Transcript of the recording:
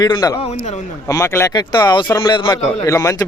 ఉండాలి. మాకు లెక్కతో అవసరం లేదు మాకు. ఇలా మంచి.